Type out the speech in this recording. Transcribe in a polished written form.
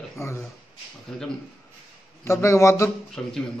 আচ্ছা। ওখানকার তা আপনাকে মারধর সমিতি মেম্বার।